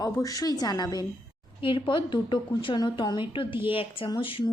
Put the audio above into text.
অবশ্যই জানাবেন। এরপর দুটো কুচনো টমেটো দিয়ে 1 চামচ নুন।